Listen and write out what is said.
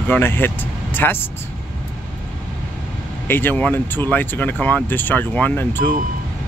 We're going to hit test. Agent 1 and 2 lights are going to come on, discharge 1 and 2.